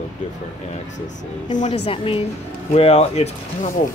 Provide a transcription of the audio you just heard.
Of different axes. And what does that mean? Well, it's probably.